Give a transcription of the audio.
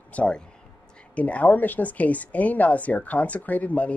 Sorry. In our Mishnah's case, a Nazir consecrated money.